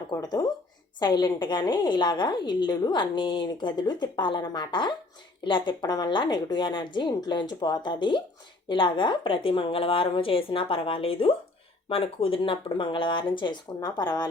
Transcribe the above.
కూడదు. సైలెంట్గానే ఇలాగా ఇల్లులు అన్ని గదులు తిప్పాలన్నమాట. ఇలా తిప్పడం వల్ల నెగిటివ్ ఎనర్జీ ఇంట్లోంచి పోతుంది. ఇలాగా ప్రతి మంగళవారము చేసినా పర్వాలేదు, మనకు కుదిరినప్పుడు మంగళవారం చేసుకున్నా పర్వాలేదు.